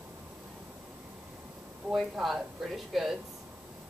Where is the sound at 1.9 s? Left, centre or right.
Centre.